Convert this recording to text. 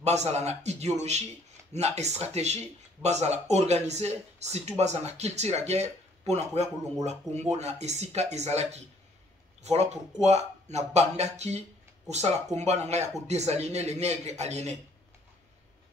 Bazala na idéologie, na stratégie, bazala organisé, surtout bazala na culture ya guerre mpona koya kolongola Congo na esika ezalaki. Voilà pourquoi nabandaki kosala combat na ngai ya kodésaliéner les nègres aliénés.